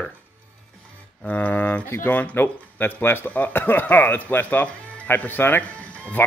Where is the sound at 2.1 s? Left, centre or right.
Left.